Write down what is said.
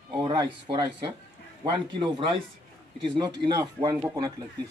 Or rice, for rice, eh? 1 kilo of rice, it is not enough, one coconut like this.